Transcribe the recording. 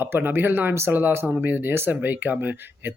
அப்போ நபிகள் நாயகம் ஸல்லல்லாஹு அலைஹி வஸல்லம் மீது நேசம் வைக்காம.